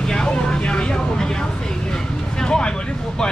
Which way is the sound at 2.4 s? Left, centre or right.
Centre.